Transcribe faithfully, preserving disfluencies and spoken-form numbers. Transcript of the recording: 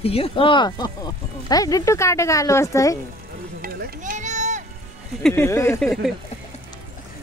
अँ है, डिट्टो काटेको आलु जस्तो है।